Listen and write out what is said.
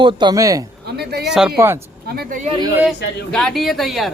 તમે અમે તૈયાર. સરપંચ. અમે તૈયાર છીએ, ગાડી એ તૈયાર.